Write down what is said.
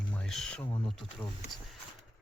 Май, що воно тут робиться?